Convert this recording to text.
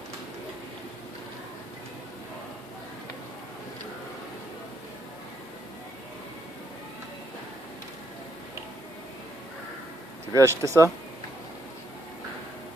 Tu veux acheter ça?